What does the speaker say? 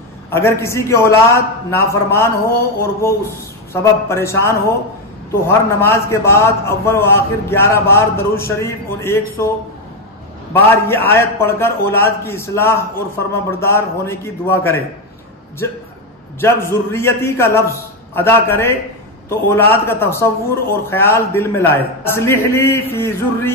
अगर किसी की औलाद नाफरमान हो और वो उस सबब परेशान हो तो हर नमाज के बाद अव्वल व आखिर 11 बार दरूद शरीफ और 100 बार ये आयत पढ़कर औलाद की इस्लाह और फर्माबरदार होने की दुआ करे। जब ज़ुर्रियती का लफ्ज़ अदा करे तो औलाद का तसव्वुर और ख्याल दिल में लाए। अस्लिह ली फी।